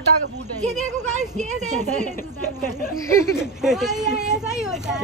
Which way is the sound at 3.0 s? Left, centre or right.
Centre.